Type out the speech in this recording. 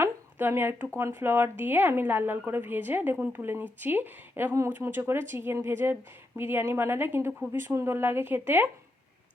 তো আমি আর একটু কর্নফ্লাওয়ার দিয়ে আমি লাল লাল করে ভেজে দেখুন তুলে নিচ্ছি। এরকম মুচমুচে করে চিকেন ভেজে বিরিয়ানি বানালে কিন্তু খুবই সুন্দর লাগে খেতে।